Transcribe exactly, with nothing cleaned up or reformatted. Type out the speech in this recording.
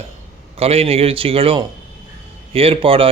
கலை நிகழ்ச்சிகளும் ஏற்பாடாக.